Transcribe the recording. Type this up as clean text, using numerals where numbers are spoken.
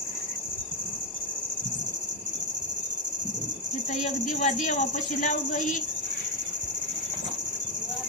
तिथं एक दिवा देवापाशी लावू गई.